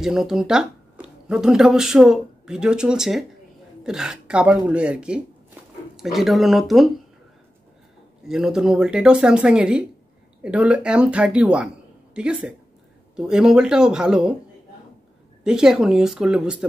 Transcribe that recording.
যে নতুনটা অবশ্য ভিডিও চলছে, কাভারগুলোই আর কি। যেটা হলো নতুন, যে নতুন মোবাইলটা, এটাও স্যামসাংয়েরই, এটা হলো M31, ঠিক আছে। তো এই মোবাইলটাও ভালো, দেখি এখন ইউজ করলে বুঝতে।